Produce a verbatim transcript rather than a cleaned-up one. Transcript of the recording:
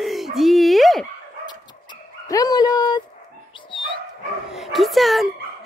Zi! Drămuleț! Chițan!